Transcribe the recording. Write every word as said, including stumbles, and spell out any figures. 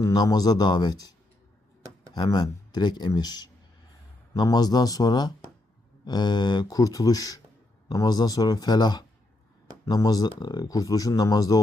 Namaza davet. Hemen direkt emir. Namazdan sonra e, kurtuluş. Namazdan sonra felah. Namaz, kurtuluşun namazda.